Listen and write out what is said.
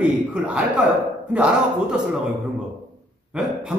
그걸 알까요? 근데 알아갖고 어디다 쓰려고요, 그런 거? 예?